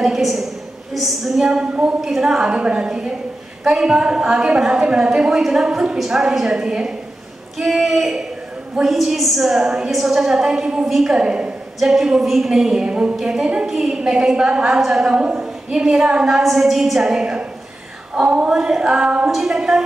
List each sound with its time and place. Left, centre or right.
0.0 s a woman's voice: centre
1.5 s a woman's voice: centre
2.0 s a woman's voice: centre
7.5 s a sound: centre
8.8 s a woman's voice: centre
9.5 s a woman's voice: centre
11.2 s a woman's voice: right
11.8 s a woman's voice: centre
18.5 s a woman's voice: centre